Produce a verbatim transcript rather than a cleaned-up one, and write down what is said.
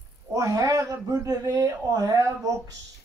Og her bodde de, og her vokste.